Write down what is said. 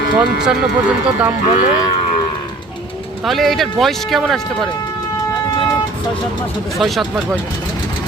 55 পর্যন্ত দাম বলে। তাহলে এটার বয়স কেমন আসতে পারে? 6-7 মাস হতে। 6-7 মাস বয়স আসতে পারে।